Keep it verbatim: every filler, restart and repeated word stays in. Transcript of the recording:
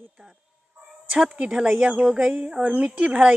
छत की ढलैया हो गई और मिट्टी भराई।